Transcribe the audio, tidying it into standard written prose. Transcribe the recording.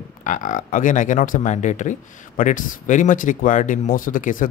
Again, I cannot say mandatory, but it's very much required in most of the cases.